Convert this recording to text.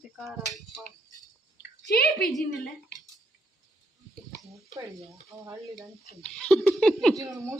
ಖಾರ ಉಪ್ಪ. ಚೀಪ್ ಇಜಿನಿಲ್ಲ. ಉಪ್ಪು ಅವು ಹಳ್ಳಿದ ಅಂಚೆ. ಮೂರು.